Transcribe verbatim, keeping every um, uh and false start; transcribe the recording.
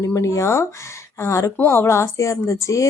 மணியாக அறுக்கவும் அவ்வளோ ஆசையாக இருந்துச்சு.